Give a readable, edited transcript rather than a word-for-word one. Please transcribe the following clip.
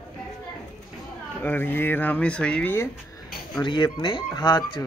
और ये रामी सोई हुई है और ये अपने हाथ।